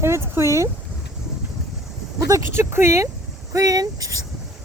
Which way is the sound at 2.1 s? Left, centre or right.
Right.